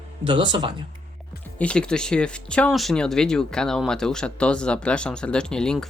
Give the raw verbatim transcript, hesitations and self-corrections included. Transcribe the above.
Do losowania. Jeśli ktoś wciąż nie odwiedził kanału Mateusza, to zapraszam serdecznie, link.